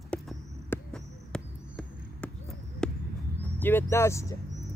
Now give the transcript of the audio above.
19.